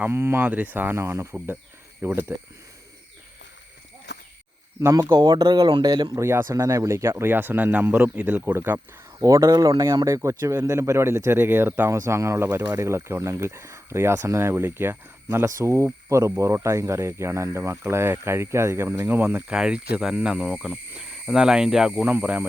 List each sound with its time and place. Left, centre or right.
0.0 s speech: right
4.8 s speech: right
5.1 s speech: right
6.1 s speech: right; by 8.4 s centre
8.4 s speech: right
9.1 s speech: right
11.9 s speech: right
15.4 s speech: right
19.5 s speech: centre
22.2 s speech: centre